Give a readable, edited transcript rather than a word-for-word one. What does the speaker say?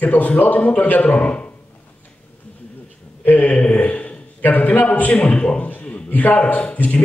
Και το φιλότιμο των γιατρών. Κατά την άποψή μου λοιπόν, η χάραξη της κοινής